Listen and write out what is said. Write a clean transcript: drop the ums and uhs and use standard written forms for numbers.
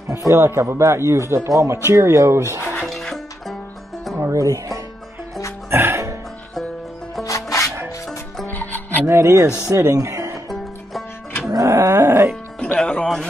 I feel like I've about used up all my Cheerios already. And that is sitting right about on